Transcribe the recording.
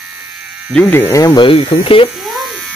Vú chừng em bự khủng khiếp.